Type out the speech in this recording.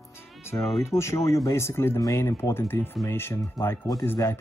So it will show you basically the main important information, like what is the IP